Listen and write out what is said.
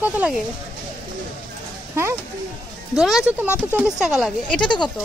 কত লাগে? হ্যাঁ, দোলনা তো মাত্র 40 টাকা লাগে। এটাতে কত?